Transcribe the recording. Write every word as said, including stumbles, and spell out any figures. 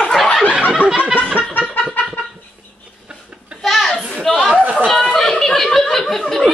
That's not funny!